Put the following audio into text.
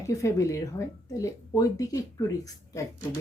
একই ফ্যামিলির হয়, তাহলে ওই দিকে একটু রিস্কটা একটু।